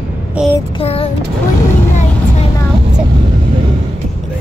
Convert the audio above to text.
It's completely nighttime out.